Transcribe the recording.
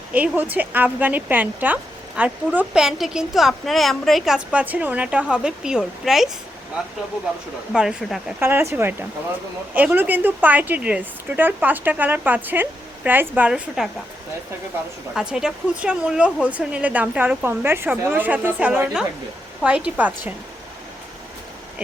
এই হচ্ছে আফগানি প্যান্টটা, আর পুরো প্যান্টে কিন্তু আপনারা এমব্রয়ডারি কাজ পাচ্ছেন, ওনাটা হবে পিওর। প্রাইস মাত্র আপু 1200 টাকা। 1200 টাকা। কালার আছে কয়টা? কালার হবে মোট। এগুলো কিন্তু party dress, total পাঁচটা কালার পাচ্ছেন, প্রাইস 1200 টাকা। প্রাইস থাকবে 1200 টাকা। আচ্ছা, এটা খুচরা মূল্য, হোলসেল নিলে দামটা আরও কমবে। আর সবগুলোর সাথে স্যালোয়ার না থাকবে। হোয়াইটই পাচ্ছেন।